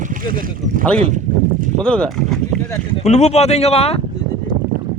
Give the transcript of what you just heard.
అలాగే కుదరదా? పులుపు పోతే ఇంకా.